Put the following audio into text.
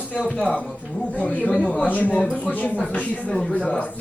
Отам, от, в рупорі Ні, ми не давно, але не в хочемо, ми хочемо судовому так чисто біля засіданні в залі. вас.